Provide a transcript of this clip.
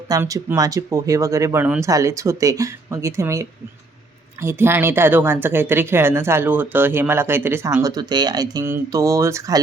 माझे पोहे वगैरे बनवून झालेच होते. मग इथे मी इथे आणि त्या दोघांचं काहीतरी खेळणं चालू होतं. हे मला काहीतरी सांगत होते. I think तो खाली.